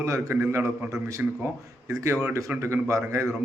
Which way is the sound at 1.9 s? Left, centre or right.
Right.